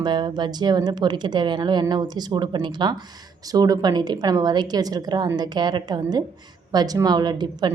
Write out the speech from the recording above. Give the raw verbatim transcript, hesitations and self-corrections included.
நம்ம பஜ்ஜியை வந்து பொரிக்க தேவையான அளவு எண்ணெய் ஊற்றி சூடு பண்ணிக்கலாம். சூடு பண்ணிவிட்டு இப்போ நம்ம வதக்கி வச்சுருக்கிற அந்த கேரட்டை வந்து பஜ்ஜி மாவில் டிப் பண்ணி.